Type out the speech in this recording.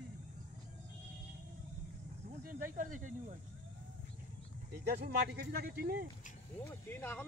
এইটা শুধু মাটি কেটে থাকে টিনে। ও টিন এখন।